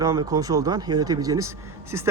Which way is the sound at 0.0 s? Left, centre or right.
Centre.